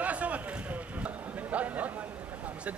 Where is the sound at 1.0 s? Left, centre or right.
Right.